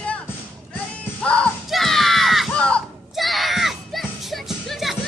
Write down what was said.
Ready?